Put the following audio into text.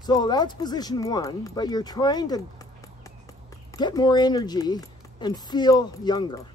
So that's position one, but you're trying to get more energy and feel younger.